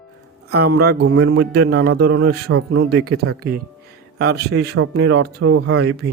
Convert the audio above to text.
আমরা ঘুমের মধ্যে নানা ধরনের স্বপ্ন দেখে থাকি, আর সেই স্বপ্নের অর্থ হয়।